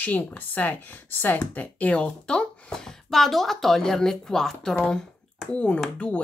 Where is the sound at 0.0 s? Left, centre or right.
Left; by 4.7 s centre.